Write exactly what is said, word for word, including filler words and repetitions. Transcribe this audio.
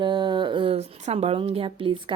सांभाळून घ्या प्लीज.